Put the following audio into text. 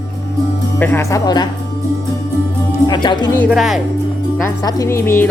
ไปหาซับเอานะ เอาเจ้าที่นี่ก็ได้ นะซับที่นี่มี